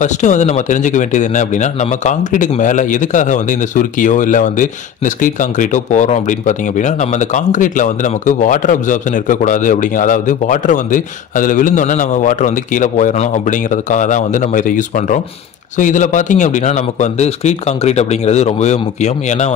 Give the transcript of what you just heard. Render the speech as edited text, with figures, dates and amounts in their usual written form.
First வந்து நம்ம தெரிஞ்சுக்க வேண்டியது என்ன அப்படின்னா, நம்ம காங்க்ரீட்டுக்கு மேலே எதுக்காக வந்து இந்த சுருக்கியோ இல்லை வந்து இந்த ஸ்க்ரீட் காங்க்ரீட்டோ போகிறோம் அப்படின்னு பார்த்தீங்க அப்படின்னா, நம்ம அந்த காங்க்ரீட்டில் வந்து நமக்கு வாட்டர் அப்சார்ப்ஷன் இருக்கக்கூடாது அப்படிங்கிற, அதாவது வாட்டர் வந்து அதில் விழுந்தோன்னே நம்ம வாட்டர் வந்து கீழே போயிடணும் அப்படிங்கிறதுக்காக தான் வந்து நம்ம இதை யூஸ் பண்ணுறோம். ஸோ இதில் பார்த்தீங்க அப்படின்னா நமக்கு வந்து ஸ்க்ரீட் காங்க்ரீட் அப்படிங்கிறது ரொம்பவே முக்கியம். ஏன்னா